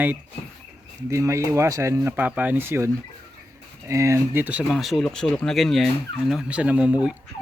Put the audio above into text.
Hindi maiiwasan, napapanis yun. And dito sa mga sulok-sulok na ganyan, ano, minsan namumuo.